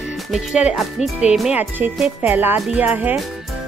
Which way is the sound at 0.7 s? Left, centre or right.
Centre.